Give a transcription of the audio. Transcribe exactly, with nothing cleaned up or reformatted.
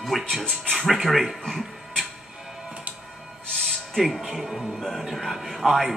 Witcher's trickery. Stinking murderer. I